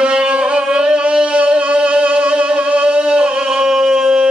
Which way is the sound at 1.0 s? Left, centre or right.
Right.